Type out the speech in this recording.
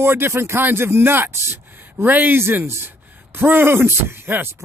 Four different kinds of nuts, raisins, prunes. Yes,